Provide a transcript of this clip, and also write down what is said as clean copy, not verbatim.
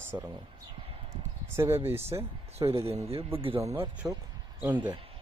Sebebi ise söylediğim gibi bu gidonlar çok önde.